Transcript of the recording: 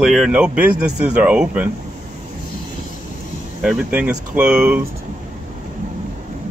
Clear. No businesses are open. Everything is closed.